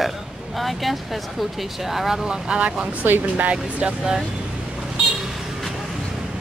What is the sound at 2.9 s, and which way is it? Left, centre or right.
Speech, right.